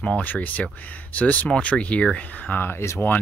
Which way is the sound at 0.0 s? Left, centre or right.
Left.